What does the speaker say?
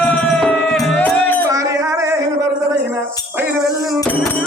భార్య భర్తలైన బయలు వెళ్ళి.